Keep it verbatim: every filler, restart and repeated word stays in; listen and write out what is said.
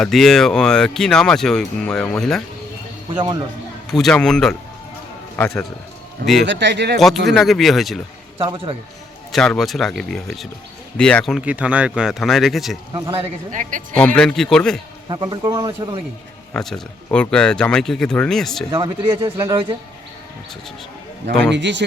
দিয়ে আহ, কি নাম আছে ওই উম, মহিলার? পূজা মণ্ডল। পূজা মণ্ডল। আচ্ছা আচ্ছা। দিয়ে কতদিন আগে বিয়ে হয়েছিল? চার বছর আগে। চার বছর আগে বিয়ে হয়েছিল। দিয়ে এখন কি থানায় আহ, থানায় রেখেছে? হ্যাঁ, থানায় রেখেছে। কমপ্লেন কি করবে? হ্যাঁ, কমপ্লেন করবো না মানে ছেড়ে দেবো নাকি? আচ্ছা আচ্ছা। ওর আহ, জামাইকে কি ধরে নিয়ে এসছে? জামা ভিতরেই আছে, সিলিন্ডার হয়েছে। আচ্ছা আচ্ছা আচ্ছা। তোমার- নিজেই।